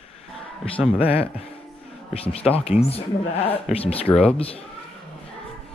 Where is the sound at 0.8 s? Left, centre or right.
Centre.